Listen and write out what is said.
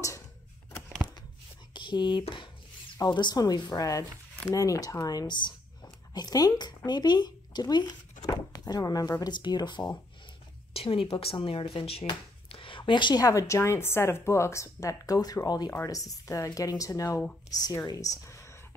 I keep, oh, this one we've read many times. I think, maybe, did we? I don't remember, but it's beautiful. Too many books on Leonardo da Vinci. We actually have a giant set of books that go through all the artists. It's the Getting to Know series.